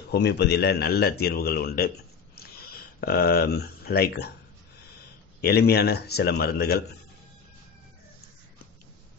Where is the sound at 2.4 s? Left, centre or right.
Left.